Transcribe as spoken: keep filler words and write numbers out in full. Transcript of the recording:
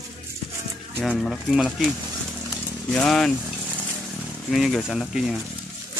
Yan, malaking malaki. Yan. Tingnan nyo guys, ang laki niya.